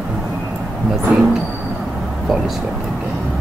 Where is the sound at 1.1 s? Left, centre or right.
Centre.